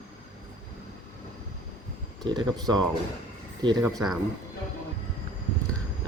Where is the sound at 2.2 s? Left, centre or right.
Centre.